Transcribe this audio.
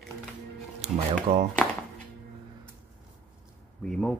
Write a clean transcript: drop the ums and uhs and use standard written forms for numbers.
同埋有個 remote。